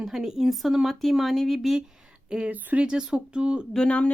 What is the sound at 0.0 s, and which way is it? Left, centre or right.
A woman's voice, centre.